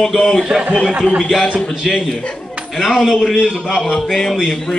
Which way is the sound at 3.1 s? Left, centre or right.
Centre.